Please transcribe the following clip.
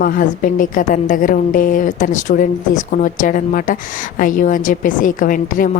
మా హస్బెండ్ ఇక తన దగ్గర ఉండే తన స్టూడెంట్ తీసుకుని వచ్చాడనమాట. అయ్యో అని చెప్పేసి ఇక వెంటనే మా